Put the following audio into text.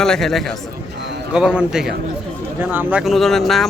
লেখা লেখা আছে গভর্নমেন্ট থেকে, যেন আমরা কোনো ধরনের নাম।